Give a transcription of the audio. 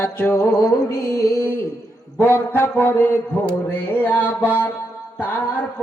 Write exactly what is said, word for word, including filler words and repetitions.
চড়ি, বরখা পরে ঘুরে আবার তার।